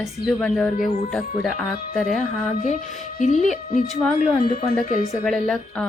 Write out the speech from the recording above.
ಹಸಿದು ಬಂದವ್ರಿಗೆ ಊಟ ಕೂಡ ಹಾಕ್ತಾರೆ. ಹಾಗೆ ಇಲ್ಲಿ ನಿಜವಾಗ್ಲೂ ಅಂದುಕೊಂಡ ಕೆಲಸಗಳೆಲ್ಲ.